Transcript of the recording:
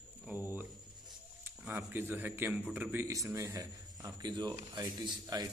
और आपके जो है कंप्यूटर भी इसमें है। आपके जो IT।